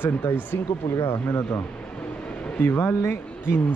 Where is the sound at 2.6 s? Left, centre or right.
Left.